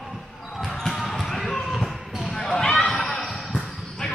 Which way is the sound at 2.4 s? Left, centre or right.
Centre.